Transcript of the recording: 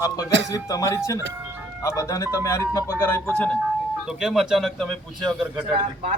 આ પગાર સ્લીપ તમારી જ છે ને? આ બધાને તમે આ રીતના પગાર આપ્યો છે ને? તો કેમ અચાનક તમે પૂછ્યા વગર ઘટાડી દીધો?